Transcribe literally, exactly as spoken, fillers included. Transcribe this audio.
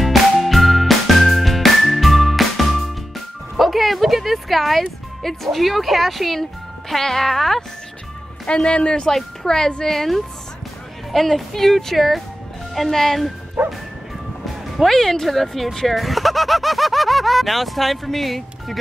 Okay, look at this, guys. It's geocaching past, and then there's like presents, and the future, and then way into the future. Now it's time for me to go.